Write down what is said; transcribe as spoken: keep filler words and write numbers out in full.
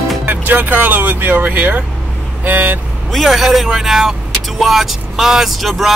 I have Giancarlo with me over here, and we are heading right now to watch Maz Jobrani.